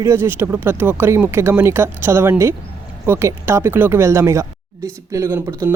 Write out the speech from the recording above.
Video చూసేటప్పుడు ప్రతి ఒక్కరికి ముఖ్య గమనిక చదవండి. ఓకే, టాపిక్లోకి వెళ్దాం. ఇక డిస్ప్లేలో కనపడుతున్న.